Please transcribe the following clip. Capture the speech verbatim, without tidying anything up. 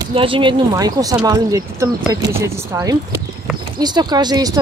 Nađem jednu majku sa malim djetetom, pet mjeseci starim. Isto kaže, isto.